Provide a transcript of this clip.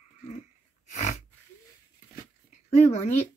Oui,